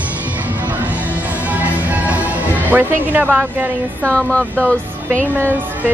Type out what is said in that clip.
We're thinking about getting some of those famous fish.